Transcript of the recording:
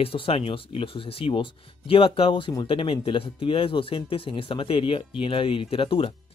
Estos años y los sucesivos lleva a cabo simultáneamente las actividades docentes en esta materia y en la de literatura.